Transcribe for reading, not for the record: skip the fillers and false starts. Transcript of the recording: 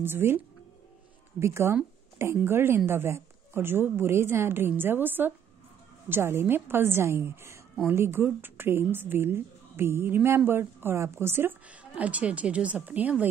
Will become tangled in the web. और जो बुरे ड्रीम्स है वो सब जाले में फंस जाएंगे। Only good dreams will be remembered. और आपको सिर्फ अच्छे अच्छे जो सपने हैं वही।